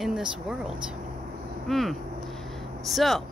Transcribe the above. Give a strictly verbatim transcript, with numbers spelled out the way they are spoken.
In this world. Mm. So.